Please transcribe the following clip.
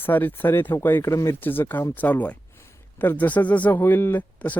सारीत सारीत हो का इकडं मिरचीचं काम चालू आहे. तर जसं जसं होईल तसं.